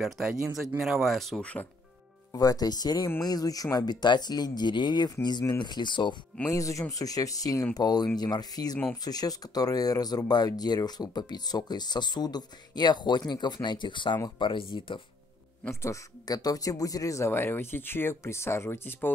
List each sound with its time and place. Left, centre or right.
0.0 s speech: centre
1.4 s speech: centre
2.3 s speech: left
6.5 s speech: left
7.7 s speech: left
15.7 s speech: left
16.3 s speech: left
17.3 s speech: left